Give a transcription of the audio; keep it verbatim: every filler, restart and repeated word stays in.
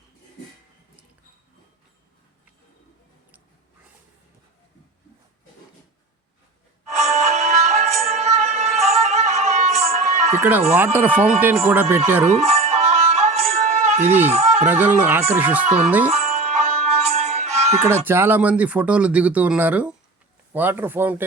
ఇక్కడ water fountain కూడా పెట్టారు. ఇది ప్రజలను ఆకర్షిస్తుంది. ఇక్కడ చాలామంది ఫోటోలు దిగుతూ ఉన్నారు. Water fountain.